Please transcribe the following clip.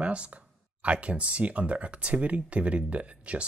Mask. I can see under activity that just